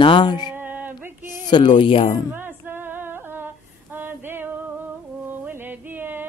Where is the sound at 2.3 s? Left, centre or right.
Right.